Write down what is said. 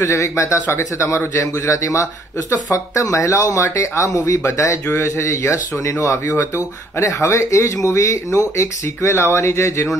જૈવિક મહેતા, સ્વાગત છે તમારું જેમ ગુજરાતીમાં. દોસ્તો, ફક્ત મહિલાઓ માટે આ મૂવી બધાએ જોયો છે, જે યશ સોનીનું આવ્યું હતું અને હવે એ જ મૂવીનું એક સિક્વેલ આવવાની છે, જેનું